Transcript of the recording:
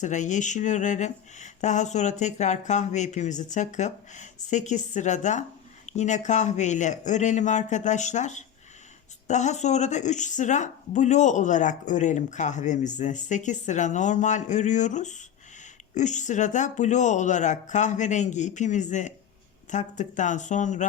Sıra yeşil örelim. Daha sonra tekrar kahve ipimizi takıp 8 sırada yine kahve ile örelim arkadaşlar. Daha sonra da 3 sıra bloğ olarak örelim kahvemizi. 8 sıra normal örüyoruz. 3 sırada bloğ olarak kahverengi ipimizi taktıktan sonra.